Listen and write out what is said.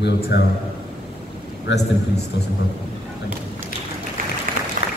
Will tell. Rest in peace, Tosin Balogun. Thank you.